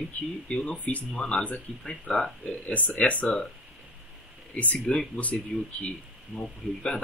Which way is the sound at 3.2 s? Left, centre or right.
Centre.